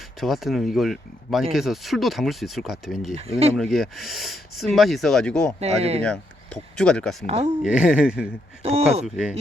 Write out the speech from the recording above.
저 같은 이걸 많이 캐서 술도 담을 수 있을 것 같아요, 왠지. 왜냐면 이게 쓴맛이 있어가지고 아주 그냥 독주가 될 것 같습니다. 아우. 예. 또 독한 술. 예.